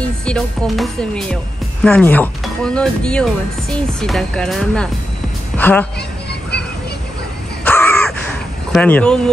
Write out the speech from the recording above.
しろ小娘よ。何よ。このディオは紳士だからな。は？何よ。子供。